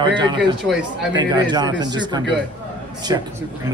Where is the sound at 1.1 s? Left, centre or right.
Centre.